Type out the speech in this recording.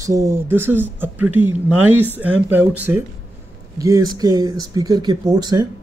So this is a pretty nice amp I would say. ये इसके speaker के ports हैं।